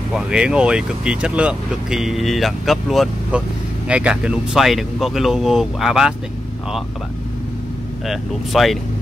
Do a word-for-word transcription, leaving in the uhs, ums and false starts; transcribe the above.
Quả ghế ngồi cực kỳ chất lượng, cực kỳ đẳng cấp luôn. Thôi, ngay cả cái núm xoay này cũng có cái logo của Abarth này. Đó các bạn. Đây, núm xoay này.